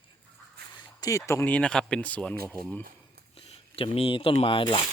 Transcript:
ที่ตรงนี้นะครับเป็นสวนของผม จะมีต้นไม้หลาก